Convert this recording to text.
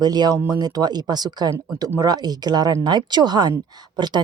Beliau mengetuai pasukan untuk meraih gelaran Naib Johan.